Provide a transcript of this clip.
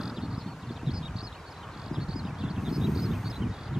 (no speech)